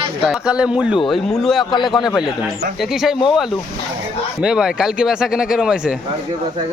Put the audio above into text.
অকালে মূল্য, ওই মূল্য অকালে কনে পাইলে তুমি? এ কি সেই মৌ আলু? মে ভাই, কালকে বেচা কেনা কেরম হয়েছে?